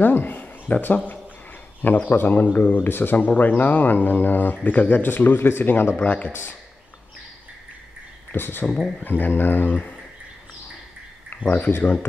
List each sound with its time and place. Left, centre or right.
0.0 s speech: left
6.0 s speech: left
8.3 s speech: left
8.6 s speech: centre
9.2 s speech: left
11.4 s speech: left